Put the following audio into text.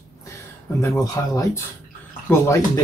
And then we'll highlight, we'll lighten